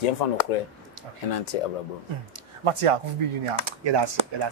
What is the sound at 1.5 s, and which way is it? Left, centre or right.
Speech, left.